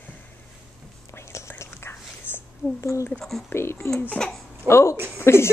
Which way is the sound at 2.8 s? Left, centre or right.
Left.